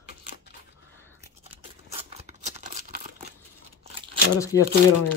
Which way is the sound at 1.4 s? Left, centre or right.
Centre.